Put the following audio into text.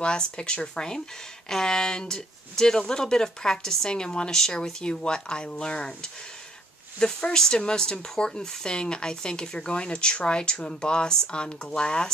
Glass picture frame and did a little bit of practicing and want to share with you what I learned. The first and most important thing, I think, if you're going to try to emboss on glass